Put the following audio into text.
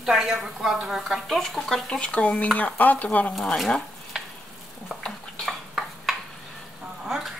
Да, я выкладываю картошку. Картошка у меня отварная. Вот так вот. Так.